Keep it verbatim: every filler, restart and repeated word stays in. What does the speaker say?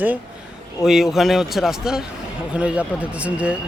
ওই ওখানে হচ্ছে রাস্তা, ওখানে ওই যে আপনারা দেখতেছেন যে।